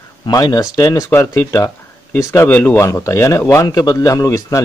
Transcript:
minus tan square theta, इसका value 1 होता है, यानी 1 के बदले हम लोग इतना।